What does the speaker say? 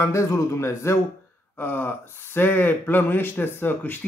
Olandezul lui Dumnezeu se plănuiește să câștige.